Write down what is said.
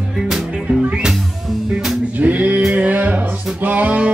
Just a boy.